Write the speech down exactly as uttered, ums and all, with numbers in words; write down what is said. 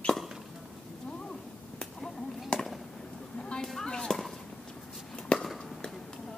Oh, oh, nice catch.